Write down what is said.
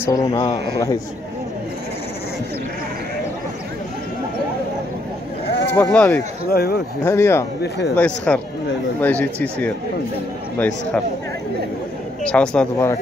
صوروا مع الرئيس. تبارك الله عليك. الله يبارك فيك. هانيه. بخير. الله يسخر. الله يجيب التيسير. الله يسخر. شحال وصلت البركة؟